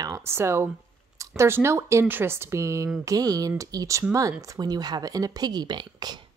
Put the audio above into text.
So there's no interest being gained each month when you have it in a piggy bank.